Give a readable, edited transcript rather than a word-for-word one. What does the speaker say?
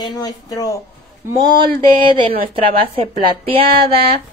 De nuestro molde, de nuestra base plateada.